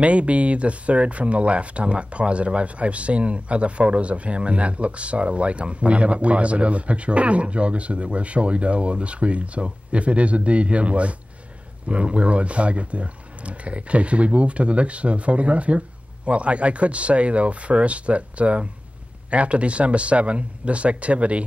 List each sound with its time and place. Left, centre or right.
0.0 s speech: right